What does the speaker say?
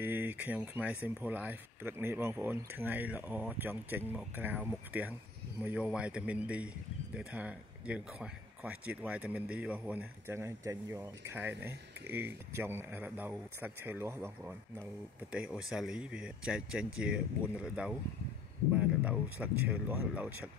ខ្ញុំខ្មែរ Simple Life ព្រឹកនេះបងប្អូនថ្ងៃល្អចង់ចេញមកក្រៅមុខផ្ទះមកយកវីតាមីន D ដែលថាយើងខ្វះជាតិវីតាមីន D បងប្អូនណាអញ្ចឹងហើយចេញយកខែនេះគឺចុងរដូវស្លឹកឈើលាស់បងប្អូននៅប្រទេសអូស្ត្រាលីវាចែកចេញជា4រដូវបាទរដូវស្លឹកឈើលាស់រដូវឆឹក។